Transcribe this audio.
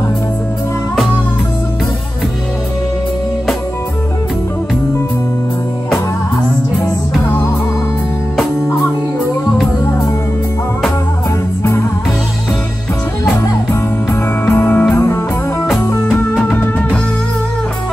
As a glass of brandy. Honey, I stay strong on your love all the time. Chili Lopez.